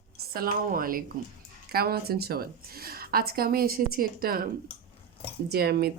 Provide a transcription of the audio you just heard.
আসসালামু আলাইকুম, কেমন আছেন সবাই? আজকে আমি এসেছি একটা জ্যামিতি।